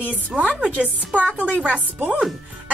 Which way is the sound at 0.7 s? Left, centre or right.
Right.